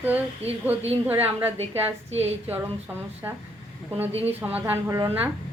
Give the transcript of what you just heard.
তো দীর্ঘদিন ধরে আমরা দেখে আসছি এই চরম সমস্যা, কোনো দিনই সমাধান হলো না।